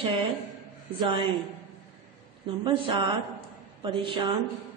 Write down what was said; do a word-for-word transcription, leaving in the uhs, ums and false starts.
छः, ज़ाएँ। नंबर सात, परेशान।